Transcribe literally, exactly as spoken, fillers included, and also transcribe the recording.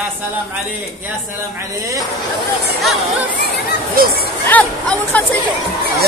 يا سلام عليك، يا سلام عليك. نص عرض أول خمسة نجوم.